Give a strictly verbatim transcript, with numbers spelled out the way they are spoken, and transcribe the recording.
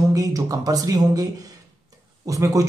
होंगे, जो कंपलसरी होंगे, उसमें कोई।